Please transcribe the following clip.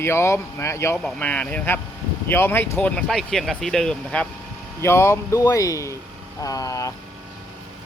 ย้อมนะย้อมออกมานะครับ ย้อมให้โทนมันใกล้เคียงกับสีเดิมนะครับ ย้อมด้วย